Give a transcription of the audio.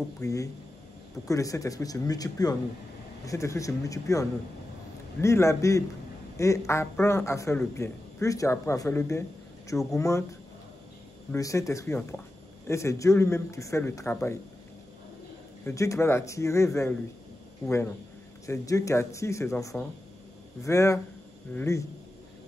Prier pour que le Saint-Esprit se multiplie en nous. Le Saint-Esprit se multiplie en nous. Lis la Bible et apprends à faire le bien. Plus tu apprends à faire le bien, tu augmentes le Saint-Esprit en toi. Et c'est Dieu lui-même qui fait le travail. C'est Dieu qui va l'attirer vers lui. Ouais, non. C'est Dieu qui attire ses enfants vers lui.